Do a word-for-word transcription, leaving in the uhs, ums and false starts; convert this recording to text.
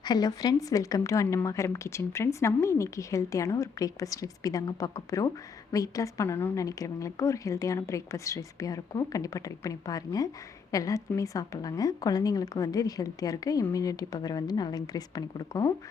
Hello friends, welcome to Annamagaram kitchen. Friends, நம்ம இன்றைக்கி ஹெல்த்தியான ஒரு பிரேக்ஃபாஸ்ட் ரெசிபி தாங்க பார்க்க போகிறோம். வெயிட் லாஸ் பண்ணணும்னு நினைக்கிறவங்களுக்கு ஒரு ஹெல்த்தியான பிரேக்ஃபாஸ்ட் ரெசிபியாக இருக்கும். கண்டிப்பாக ட்ரை பண்ணி பாருங்கள். எல்லாத்துக்குமே சாப்பிட்லாங்க. குழந்தைங்களுக்கு வந்து இது ஹெல்த்தியாக இருக்குது. இம்யூனிட்டி பவர் வந்து நல்லா இன்க்ரீஸ் பண்ணி கொடுக்கும்.